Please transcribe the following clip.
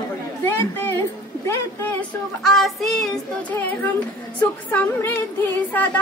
देते देते शुभ आशीष तुझे हम, सुख समृद्धि सदा।